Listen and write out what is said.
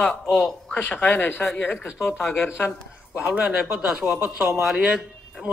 Oo ka shaqaynaysa iyo cid kastoo taageersan, waxaanu leenahay baddaas waa bad Soomaaliyeed.